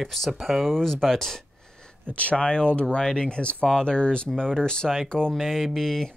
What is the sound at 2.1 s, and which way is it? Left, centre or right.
Speech, left.